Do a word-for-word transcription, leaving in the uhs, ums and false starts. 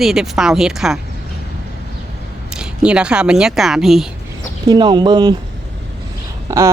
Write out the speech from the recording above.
สิได้ฟ้าวเฮ็ดค่ะ นี่แหละค่ะบรรยากาศให้พี่น้องเบิ่ง